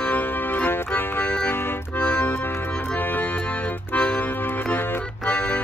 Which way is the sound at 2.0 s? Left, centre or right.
Left.